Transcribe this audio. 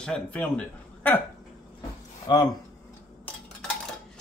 Hadn't filmed it.